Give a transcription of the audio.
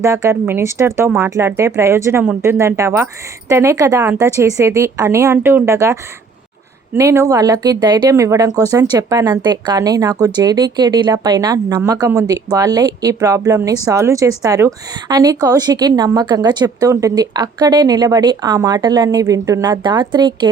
సుధాకర్ మినిస్టర్తో మాట్లాడితే ప్రయోజనం ఉంటుందంటావా? తనే కదా అంతా చేసేది అని అంటూ ఉండగా, నేను వాళ్ళకి ధైర్యం ఇవ్వడం కోసం చెప్పానంతే, కానీ నాకు జేడీకేడీల పైన నమ్మకం ఉంది, వాళ్ళే ఈ ప్రాబ్లమ్ని సాల్వ్ చేస్తారు అని కౌశికి నమ్మకంగా చెప్తూ ఉంటుంది. అక్కడే నిలబడి ఆ మాటలన్నీ వింటున్న దాత్రి.